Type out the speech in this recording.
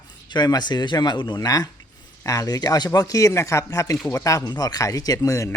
ช่วยมาซื้อช่วยมาอุดหนุนนะ หรือจะเอาเฉพาะคีบนะครับ ถ้าเป็นคูโบต้าผมถอดขายที่ 70,000